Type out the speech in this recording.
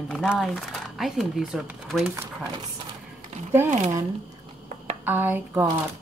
I think these are great price. Then I got